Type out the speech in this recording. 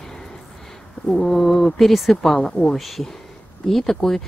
Пересыпала овощи. И такой.